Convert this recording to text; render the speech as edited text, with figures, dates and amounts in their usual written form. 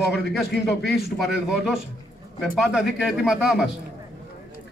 Αγροτικές κινητοποιήσεις του παρελθόντος με πάντα δίκαια αιτήματά μας.